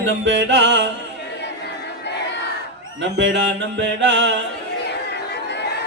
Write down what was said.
ನಂಬೇಡ, ನಂಬೇಡ, ನಂಬೇಡ.